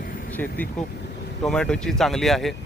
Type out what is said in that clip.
शेती खूप टोमॅटोची चांगली आहे.